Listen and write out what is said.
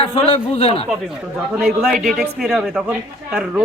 আসলে বুঝে না। তো যখন এইগুলাই ডেট এক্সপায়ার হবে তখন তার।